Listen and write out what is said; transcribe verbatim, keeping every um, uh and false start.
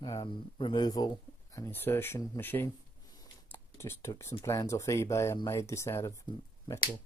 um, removal and insertion machine. Just took some plans off eBay and made this out of metal.